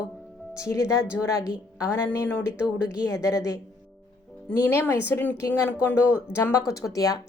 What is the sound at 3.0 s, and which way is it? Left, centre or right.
Speech, left.